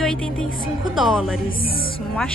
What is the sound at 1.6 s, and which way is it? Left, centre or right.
Speech, left.